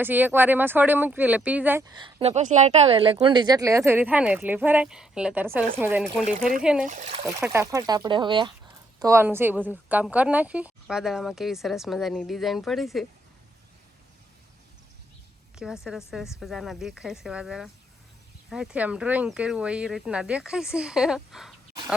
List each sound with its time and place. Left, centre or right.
0.0 s speech: centre
6.8 s speech: right
7.3 s speech: centre
15.5 s speech: centre